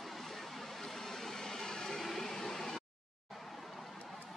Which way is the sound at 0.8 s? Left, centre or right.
Centre.